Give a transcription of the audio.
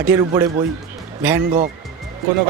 আর্টের উপরে বই, ভ্যান গগ। কোনো।